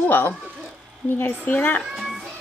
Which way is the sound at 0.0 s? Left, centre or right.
Left.